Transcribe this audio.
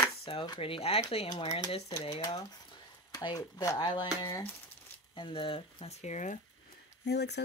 So pretty. I actually am wearing this today, y'all. Like the eyeliner and the mascara. They look so